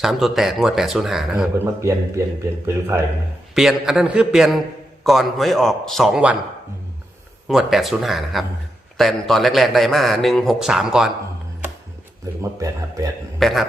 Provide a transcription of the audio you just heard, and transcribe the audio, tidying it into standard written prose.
สามตัวแตกงวด805นะครับ เออเพิ่นมาเปลี่ยนเปลี่ยนเปลี่ยนเป็นไฟ เปลี่ยนอันนั้นคือเปลี่ยนก่อนหวยออก2วัน งวด805นะครับ แต่ตอนแรก ๆ ได้มา163ก่อน แล้วก็มา858 858